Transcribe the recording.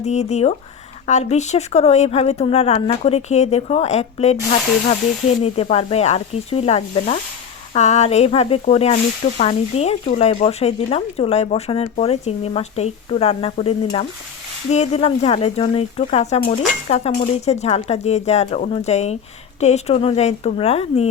দিয়ে দিও। আর বিশ্বাস করো, এভাবে তোমরা রান্না করে খেয়ে দেখো, এক প্লেট ভাত এভাবে খেয়ে নিতে পারবে, আর কিছুই লাগবে না। আর এভাবে করে আমি একটু পানি দিয়ে চুলায় বসাই দিলাম। চুলায় বসানোর পরে চিংড়ি মাছটা একটু রান্না করে নিলাম। দিয়ে দিলাম ঝালের জন্য একটু কাঁচামরিচ। কাঁচামরিচের ঝালটা যে যার অনুযায়ী টেস্ট অনুযায়ী তোমরা নিয়ে।